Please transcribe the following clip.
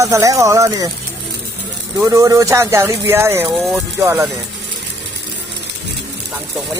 แสลงออกแล้วนี่ ดูดูดูช่างจากลิเบียนี่โอ้สุดยอดแล้วนี่ สั่งส่งมา